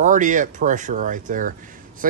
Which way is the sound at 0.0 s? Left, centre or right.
Right.